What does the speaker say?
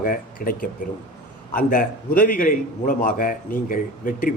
கிடைக்கப்பெறும். அந்த உதவிகளின் மூலமாக நீங்கள் வெற்றி.